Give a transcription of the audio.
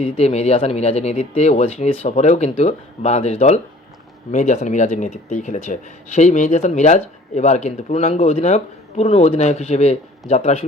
মেহেদী হাসান মিরাজের নেতৃত্বে West Indies সফরেও কিন্তু বাংলাদেশ দল মেহেদী হাসান মিরাজের নেতৃত্বেই খেলেছে। সেই মেহেদী হাসান মিরাজ এবার কিন্তু পূর্ণাঙ্গ অধিনায়ক, পূর্ণ অধিনায়ক হিসেবে যাত্রা শুরু।